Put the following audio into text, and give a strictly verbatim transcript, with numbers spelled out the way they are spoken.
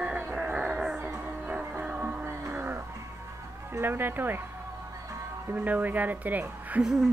I love that toy. Even though we got it today.